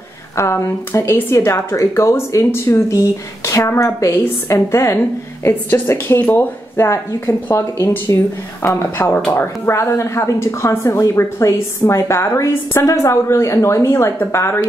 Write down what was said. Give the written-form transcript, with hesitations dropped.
An AC adapter. It goes into the camera base, and then it's just a cable that you can plug into a power bar. Rather than having to constantly replace my batteries. Sometimes that would really annoy me, like the battery